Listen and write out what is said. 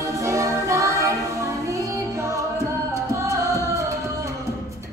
Tonight, I need your love.